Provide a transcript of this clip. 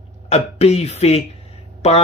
A beefy